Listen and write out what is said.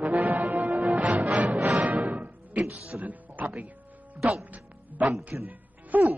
Insolent puppy, dolt, bumpkin, fool.